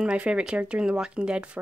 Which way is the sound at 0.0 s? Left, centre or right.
Right.